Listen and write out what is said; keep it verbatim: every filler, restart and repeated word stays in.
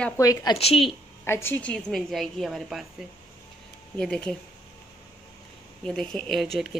आपको एक अच्छी अच्छी चीज़ मिल जाएगी हमारे पास से। ये देखें, ये देखें एयर जेट के।